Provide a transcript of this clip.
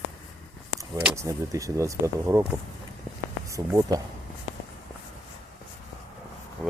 Вересня 2025 року. Субота.